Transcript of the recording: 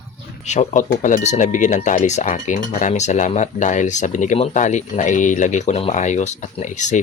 Shout out po pala doon sa nagbigay ng tali sa akin. Maraming salamat dahil sa binigay mong tali na ilagay ko ng maayos at na-safe.